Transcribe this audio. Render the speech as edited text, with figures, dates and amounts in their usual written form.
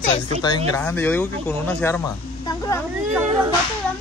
Es que está bien grande. Yo digo que con una se arma. Están grandes.